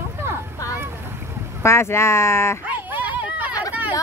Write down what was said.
Pas lah.